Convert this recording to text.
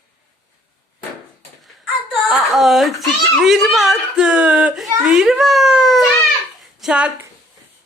Aa, Mihrimah attı. Mihrimah. Çak.